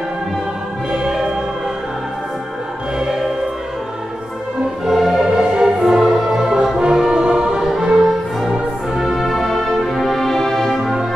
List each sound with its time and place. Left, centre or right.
4.8 s music: centre
6.8 s brass instrument: centre
8.0 s music: centre
9.8 s brass instrument: centre